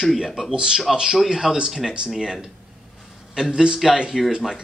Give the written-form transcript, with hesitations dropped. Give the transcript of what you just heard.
True yet, but I'll show you how this connects in the end. And this guy here is my